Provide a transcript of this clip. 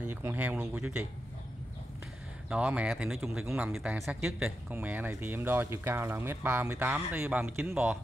Như con heo luôn cô chú chị. Đó, mẹ thì nói chung thì cũng nằm về tàn sát nhất rồi. Con mẹ này thì em đo chiều cao là 1m38 tới 39 bò.